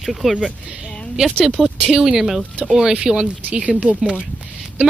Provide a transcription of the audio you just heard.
Record, but you have to put two in your mouth, or if you want, you can put more. The